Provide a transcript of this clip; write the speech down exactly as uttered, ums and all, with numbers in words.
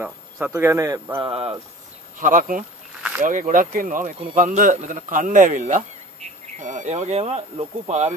සත්තු කියන්නේ හරක් ඒ වගේ ගොඩක් ඉන්නවා. මේ කුණු කන්ද මෙතන කන්න ඇවිල්ලා. ඒ වගේම ලොකු පාරිසරික.